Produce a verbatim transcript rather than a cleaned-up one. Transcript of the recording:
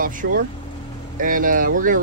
Offshore, and uh, we're gonna.